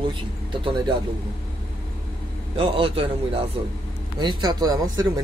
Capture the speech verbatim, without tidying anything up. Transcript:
Položí, ta to nedá dlouho. Jo, ale to je jenom můj názor. No nic, přátelé, já mám sedm.